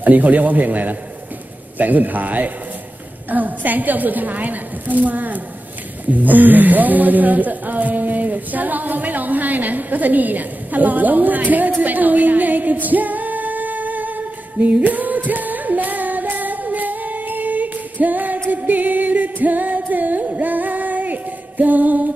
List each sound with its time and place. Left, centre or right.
0.0 s speech: right
11.8 s singing: right